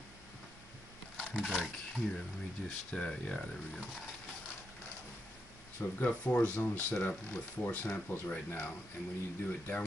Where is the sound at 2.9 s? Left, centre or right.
Centre.